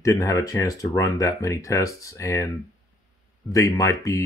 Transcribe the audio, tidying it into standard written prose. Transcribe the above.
Didn't have a chance to run that many tests, and they might be